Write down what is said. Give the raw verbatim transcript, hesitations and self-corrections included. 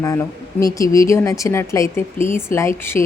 మీకు ఈ వీడియో నచ్చినట్లయితే please like, share.